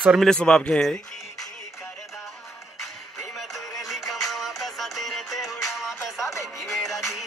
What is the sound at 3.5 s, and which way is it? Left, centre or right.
Music, centre.